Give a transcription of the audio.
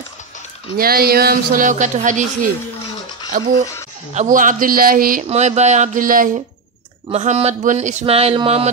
Ñaari imaam solokatu xadis yi, Abu Abdullahi mooy baayu Abdullahi, Muhammad bun Ismail Muhammad.